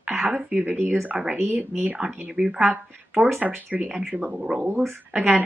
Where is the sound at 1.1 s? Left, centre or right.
Centre.